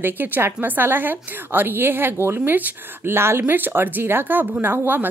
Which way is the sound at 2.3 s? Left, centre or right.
Right.